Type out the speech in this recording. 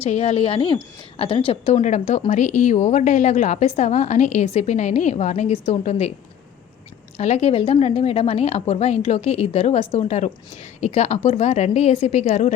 చేయాలి అని అతను చెప్తూ ఉండడంతో మరి ఈ ఓవర్ డైలాగులు ఆపేస్తావా అని ఏసీపీ నైని వార్నింగ్ ఇస్తూ ఉంటుంది. అలాగే వెళ్దాం రండి మేడం అని అపూర్వ ఇంట్లోకి ఇద్దరు వస్తూ ఉంటారు. ఇక అపూర్వ రండి ఏసీపీ గారు.